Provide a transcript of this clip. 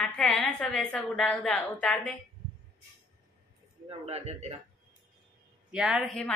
आठा है ना सब, ऐसा उड़ा उड़ा उतार दे। उड़ा दिया तेरा। यार हे।